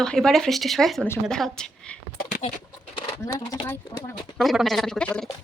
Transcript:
এবারে ফ্রেশ ট্রেশ হয়ে তোমাদের সঙ্গে দেখা হচ্ছে।